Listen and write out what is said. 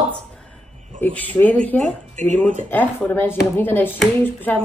Ik zweer het je. Jullie moeten echt, voor de mensen die nog niet aan deze serie zijn.